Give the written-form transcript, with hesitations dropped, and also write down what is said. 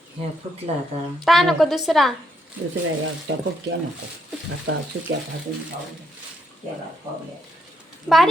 ह्या फुटला आता. ता नको, दुसरा. दुसऱ्या या टपक्या नको आता, सुक्या भाजून खाऊ तेलात खोबऱ्यात. बारीक.